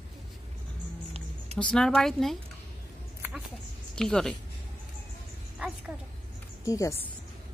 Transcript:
হোসনার বাড়িতে নেই? আছে। কি করে? কাজ করে। কি কাজ?